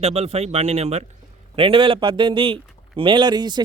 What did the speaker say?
55 బండి నెంబర్. 2018 మేల రిజిస్ట్రేషన్.